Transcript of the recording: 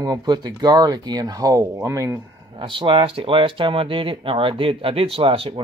I'm going to put the garlic in whole. I mean, I sliced it last time I did it, or I did slice it when